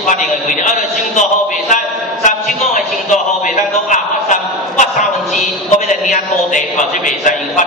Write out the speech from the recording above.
法定的规定，啊，就承租户袂使，375的承租户袂当讲啊，我1/3，我欲来领土地，哦，这袂使，因法。